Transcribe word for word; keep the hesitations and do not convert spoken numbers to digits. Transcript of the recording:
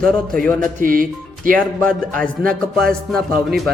સુધારો થયો નથી. ત્યારબાદ આજના કપાસના ભાવની વાત.